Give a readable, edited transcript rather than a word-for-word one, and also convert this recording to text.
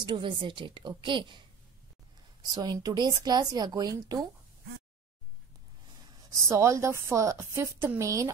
Do visit it. Okay. So in today's class we are going to solve the fifth main